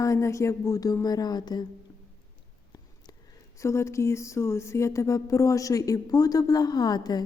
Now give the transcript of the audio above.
Тайнах, як буду вмирати. Солодкий Ісус, я тебе прошу і буду благати.